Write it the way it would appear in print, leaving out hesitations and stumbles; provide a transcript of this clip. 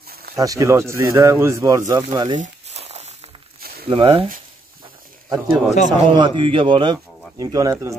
Tashkilotchilikda o'zingiz bordingiz, Abdumalik. Nima? Qayerga bordik? Saxovat uyiga borib, imkoniyatimiz.